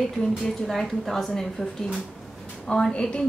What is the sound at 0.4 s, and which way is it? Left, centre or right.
A woman's voice, centre.